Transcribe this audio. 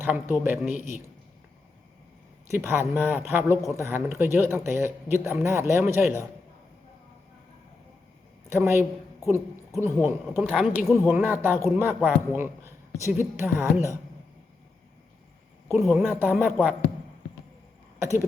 ทำตัวแบบนี้อีก ที่ผ่านมาภาพลบของทหารมันก็เยอะตั้งแต่ยึดอำนาจแล้วไม่ใช่เหรอ ทำไมคุณห่วง ผมถามจริงคุณห่วงหน้าตาคุณมากกว่าห่วงชีวิตทหารเหรอ คุณห่วงหน้าตามากกว่า อธิป